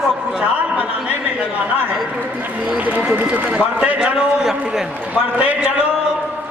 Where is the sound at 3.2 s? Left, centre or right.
Right; by 4.8 s centre.